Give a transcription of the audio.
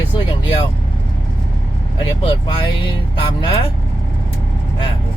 เซอร์อย่างเดียว เดี๋ยวเปิดไฟต่ำนะ